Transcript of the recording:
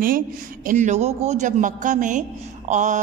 ने इन लोगों को जब मक्का में।